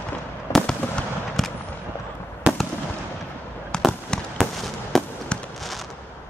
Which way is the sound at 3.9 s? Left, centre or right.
Centre.